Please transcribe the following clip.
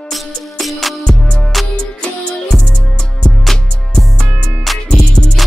(no speech)